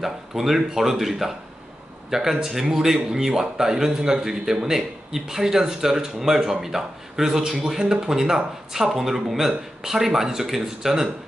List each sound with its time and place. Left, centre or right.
0.0 s speech: centre